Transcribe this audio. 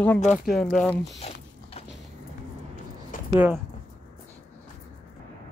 Come back and yeah.